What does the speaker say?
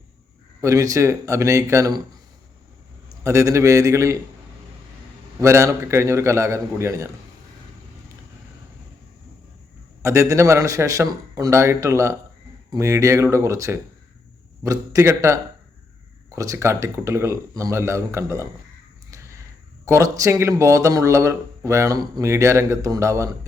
ഒരുമിച്ച് അഭിനയിക്കാനും അദ്ദേഹത്തിന്റെ വേദികളിൽ വരാനൊക്കെ കഴിഞ്ഞ ഒരു കലാകാരൻ കൂടിയാണ് ഞാൻ. അദ്ദേഹത്തിന്റെ മരണശേഷം ഉണ്ടായിട്ടുള്ള മീഡിയകളുടെ കുറച്ച് വൃത്തികെട്ട കുറച്ച് കാട്ടിക്കൂട്ടലുകൾ നമ്മളെല്ലാവരും കണ്ടതാണ്. കുറച്ചെങ്കിലും ബോധമുള്ളവർ വേണം മീഡിയ രംഗത്തുണ്ടാവാൻ.